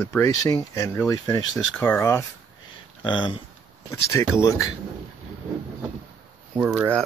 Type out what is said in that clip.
The bracing and really finish this car off. Let's take a look where we're at.